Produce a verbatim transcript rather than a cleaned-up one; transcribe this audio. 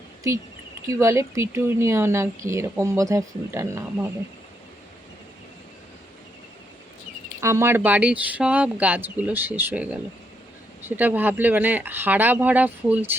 পিট কি বলে পিটুনিয়া না কি এরকম বোধহয় ফুলটার নাম হবে। আমার বাড়ির সব গাছগুলো শেষ হয়ে গেল, সেটা ভাবলে মানে হারা ভরা ফুল।